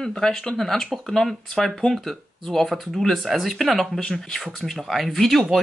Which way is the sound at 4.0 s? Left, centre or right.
Centre.